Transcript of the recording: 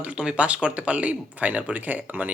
তুমি পাস করতে পারলেই ফাইনাল পরীক্ষায় মানে।